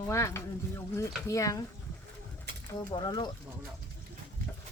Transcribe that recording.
ว่างมื้ออื่นสิยงเที่ยง โทรบอกแล้วโลด บอกแล้ว